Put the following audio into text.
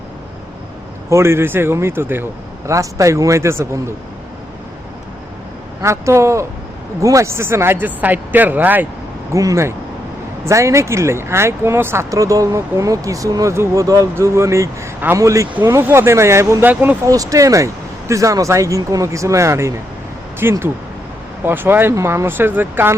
হড়ি রয়েছে এগো মৃতদেহ, রাস্তায় ঘুমাইতেছে বন্ধু। আর তো ঘুম আসতেছে না, আজ যে 4টা রাত ঘুম নাই, জানি না কিল্লাই। আই কোনো ছাত্র দল ন, কোনো কিছু ন, যুব দল, যুবলীগ, আমলিগ কোনো পদে নাই আই বন্ধু, আই কোনো পোস্টে নাই। তুই জানোস আই গিন কোনো কিছু নাই আড়ি না, কিন্তু অসহায় মানুষের যে কান।